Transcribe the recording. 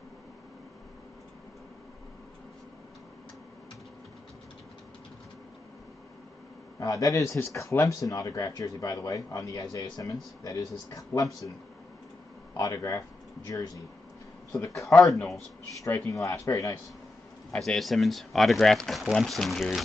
That is his Clemson autograph jersey, by the way, on the Isaiah Simmons. That is his Clemson autograph jersey. So the Cardinals striking last. Very nice. Isaiah Simmons autographed Clemson jersey.